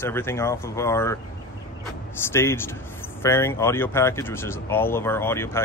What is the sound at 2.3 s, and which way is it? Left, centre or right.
Speech, centre.